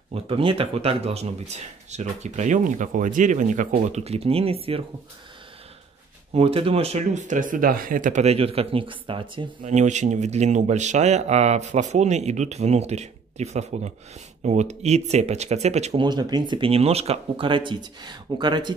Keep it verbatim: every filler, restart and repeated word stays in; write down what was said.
Вот по мне так вот так должно быть. Широкий проем, никакого дерева, никакого тут лепнины сверху. Вот, я думаю, что люстра сюда это подойдет как ни кстати. Она не очень в длину большая, а плафоны идут внутрь. Три плафона. Вот. И цепочка. Цепочку можно, в принципе, немножко укоротить. Укоротить.